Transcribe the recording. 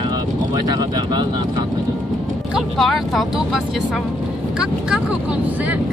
On va être à Roberval dans 30 minutes. Comme peur tantôt parce que ça. Quand on conduisait,